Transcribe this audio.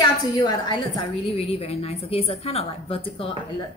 Up to you. The eyelets are really, really very nice. Okay, it's a kind of like vertical eyelet.